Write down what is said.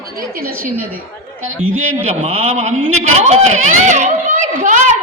తిన చిన్నది. ఇదేంటమ్మా, అన్ని కరెక్ట్ వచ్చేస్తాయి. Oh my God.